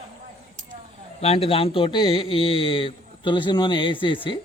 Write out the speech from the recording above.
లాంటి దాంతో ఈ తులసి నూనె వేసేసి.